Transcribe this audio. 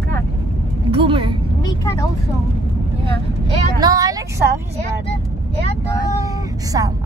Cat. Goomer. Me cat also. Yeah. And No, I like Sam. He's bad. And Sam.